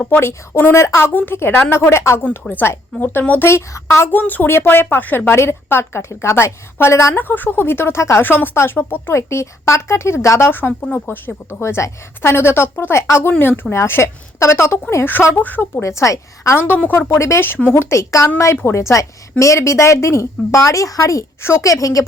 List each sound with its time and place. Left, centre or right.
0.2 s a woman's voice: left
2.5 s a woman's voice: left
3.5 s a woman's voice: left
4.2 s a woman's voice: left
7.3 s a woman's voice: left
9.1 s a woman's voice: left
15.8 s a woman's voice: left
16.6 s a woman's voice: left
17.1 s a woman's voice: left